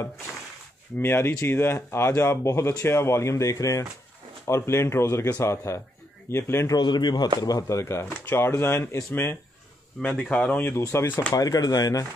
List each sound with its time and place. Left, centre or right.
0.9 s speech: left
6.7 s a man's voice: left
7.3 s speech: left
10.0 s speech: centre
10.8 s speech: left
11.3 s speech: left